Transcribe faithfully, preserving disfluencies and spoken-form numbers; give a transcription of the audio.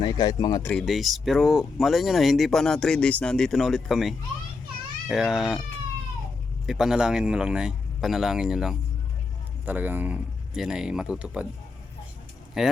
Nay, kahit mga three days. Pero malay nyo na, hindi pa na three days na andito na ulit kami. Kaya ipanalangin mo lang, Nay. Panalangin nyo lang. Talagang yan ay matutupad.